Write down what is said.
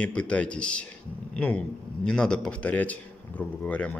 Пытайтесь, ну, не надо повторять, грубо говоря,